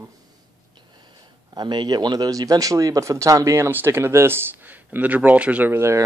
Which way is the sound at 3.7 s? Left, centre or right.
Right.